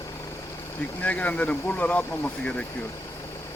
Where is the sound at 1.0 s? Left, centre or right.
Left.